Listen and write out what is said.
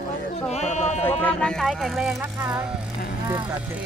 ขอให้พ่อสุขภาพร่างกายแข็งแรงนะคะ เช่นกันเช่น